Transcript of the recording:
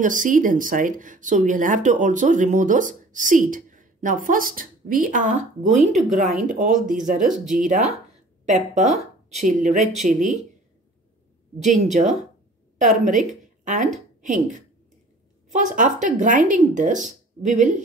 A seed inside, so we'll have to also remove those seed. Now first we are going to grind all these, that is jeera, pepper, chili, red chili, ginger, turmeric and hing. First, after grinding this, we will